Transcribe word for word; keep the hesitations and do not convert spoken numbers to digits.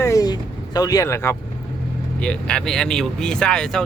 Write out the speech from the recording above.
ยเศร้าเลียนเหรอครับ เดี๋ยวอันนี้อันนี้พี่ชายเศร้า